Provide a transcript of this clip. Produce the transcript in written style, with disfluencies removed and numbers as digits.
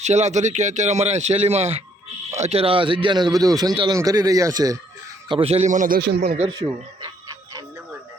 શેલા તરીકે અત્યારે અમારા શેલીમાં અત્યારે આ જગ્યાને બધું સંચાલન કરી રહ્યા છે. આપણે શેલીમાના દર્શન પણ કરશું.